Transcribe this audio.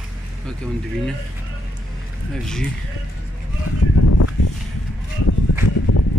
Weke hûn dibînin ev jî.